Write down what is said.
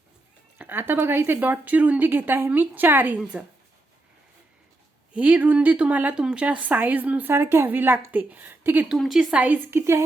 आता बघा, इथे डॉटची रुंदी घेत आहे मी 4 इंच. ही रुंदी तुम्हाला तुमच्या साईजनुसार घ्यावी लागते. ठीक आहे, तुमची साईज किती आहे?